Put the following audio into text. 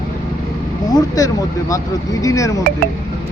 মুহূর্তের মধ্যে, মাত্র 2 দিনের মধ্যে।